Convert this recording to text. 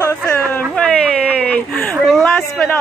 Way. Last but not